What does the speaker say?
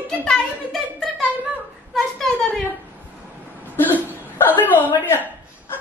എനിക്ക് ടൈം എത്ര ടൈം നഷ്ടമായതറിയോ? അത് കോമഡിയാ.